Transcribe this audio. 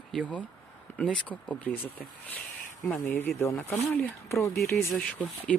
його низько обрізати. У мене є відео на каналі про обрізочку і